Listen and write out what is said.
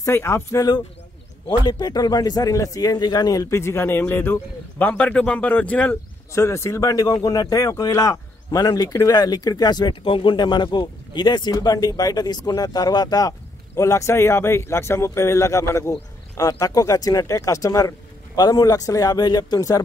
Optional, only petrol బండి sir. ఇందులో CNG కానీ ఎల్పిజి కానీ ఏం లేదు. Bumper to bumper original. So seal బండి కొనుక్కున్నట్టే. ఒకవేళ మనం లిక్విడ్ క్యాష్ పెట్టి కొనుక్కుంటే మనకు ఇదే సిల్ బండి బయట తీసుకున్న తర్వాత ఓ 1,50,000 1,30,000 దాకా మనకు తక్కువకి వచ్చినట్టే. కస్టమర్ 13,50,000 చెప్తుంది సార్.